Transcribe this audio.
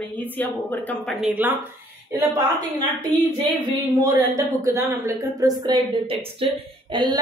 ஈஸியாக over come பண்ணிடலாம். இதில் பார்த்தீங்கன்னா டிஜே வில்மோர் அந்த புக்கு தான் நம்மளுக்கு ப்ரிஸ்கிரைப்டு டெக்ஸ்ட்டு. எல்லா.